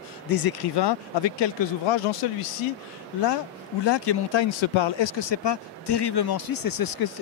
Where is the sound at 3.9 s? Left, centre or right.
Left.